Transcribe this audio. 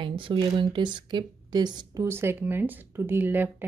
So we are going to skip these two segments to the left.